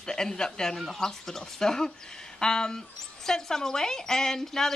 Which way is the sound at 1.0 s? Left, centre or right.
Centre.